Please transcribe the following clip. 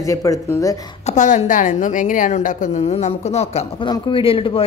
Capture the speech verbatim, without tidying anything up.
പരിചയപ്പെടുത്തുന്നത്. അപ്പോൾ അതെന്താണെന്നും എങ്ങനെയാണ് ഉണ്ടാക്കുന്നതെന്നും നമുക്ക് നോക്കാം. അപ്പോൾ നമുക്ക് വീഡിയോയിലോട്ട് പോയി.